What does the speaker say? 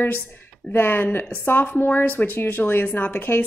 Than sophomores, which usually is not the case.